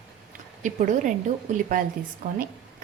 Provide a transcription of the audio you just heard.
ఇప్పుడు 2 ఉల్లిపాయలు తీసుకొని